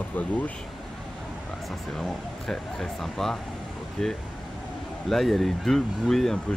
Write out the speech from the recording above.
Ou à gauche. Voilà, ça c'est vraiment très très sympa. Ok. Là, il y a les deux bouées un peu.